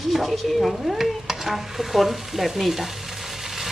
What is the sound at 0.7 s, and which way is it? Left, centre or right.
Stir, centre.